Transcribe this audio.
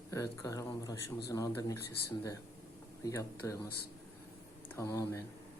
Evet, Kahramanmaraş'ımızın Andırın ilçesinde yaptığımız tamamen